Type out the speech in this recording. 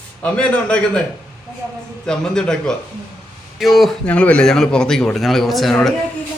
അമ്മ എന്നാ ഉണ്ടാക്കുന്നേ? ചമ്മന്തി ഉണ്ടാക്കുക. അയ്യോ, ഞങ്ങൾ വല്ലേ, ഞങ്ങൾ പുറത്തേക്ക് പോട്ടെ. ഞങ്ങൾ കുറച്ച് നേരം ഇവിടെ.